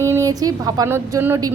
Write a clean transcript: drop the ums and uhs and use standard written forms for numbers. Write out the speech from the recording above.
নিয়ে নিয়েছি ভাপানোর জন্য ডিম।